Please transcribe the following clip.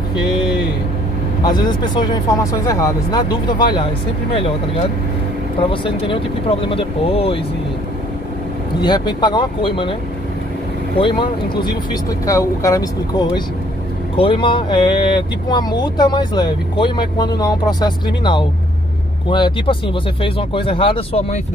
Porque às vezes as pessoas dão informações erradas. Na dúvida, vai lá, é sempre melhor, tá ligado? Pra você não ter nenhum tipo de problema depois e de repente pagar uma coima, né? Coima, inclusive eu fui explicar, o cara me explicou hoje. Coima é tipo uma multa mais leve. Coima é quando não há um processo criminal. É tipo assim, você fez uma coisa errada, sua mãe